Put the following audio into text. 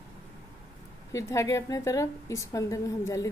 फिर धागे अपने तरफ, इस फंदे में हम जाली।